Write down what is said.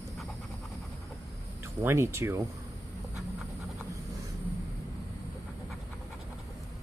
22.